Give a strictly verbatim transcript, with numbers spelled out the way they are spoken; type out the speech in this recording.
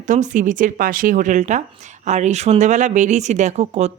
একদম সি বিচের পাশেই হোটেলটা। আর এই সন্ধেবেলা বেরিয়েছি, দেখো কত।